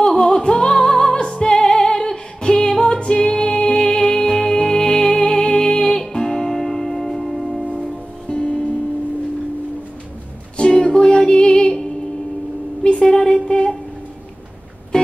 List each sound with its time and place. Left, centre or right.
0.0 s music: centre
8.3 s music: left
10.6 s music: centre
12.8 s a sound: centre